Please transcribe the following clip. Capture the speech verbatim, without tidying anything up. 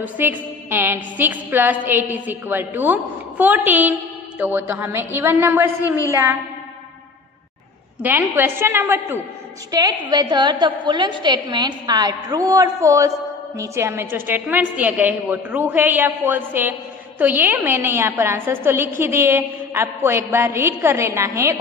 Six and six plus eight is equal to fourteen. तो वो तो हमें इवन नंबर्स ही मिला। Then question number two, state whether the following statements are true or false. नीचे हमें जो स्टेटमेंट्स दिए गए हैं वो ट्रू है या फॉल्स है। तो ये मैंने यहाँ पर आंसर्स तो लिख ही दिए, आपको एक बार रीड कर लेना है।